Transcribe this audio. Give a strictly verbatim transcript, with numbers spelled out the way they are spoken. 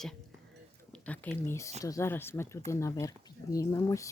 Таке місто. Зараз ми туди наверх піднімемось.